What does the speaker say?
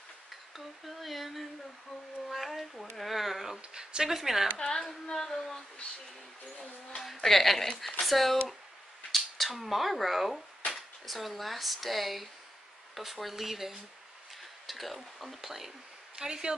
Couple billion in the whole wide world. Sing with me now. Okay, anyway, so tomorrow is our last day before leaving to go on the plane. How do you feel?